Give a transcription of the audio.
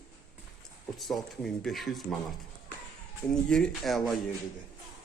36.500 manat. Yəni yeri əla yerlidir.